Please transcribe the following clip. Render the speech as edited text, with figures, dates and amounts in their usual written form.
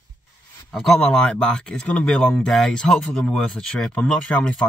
I've got my light back. It's going to be a long day. It's hopefully going to be worth the trip. I'm not sure how many fans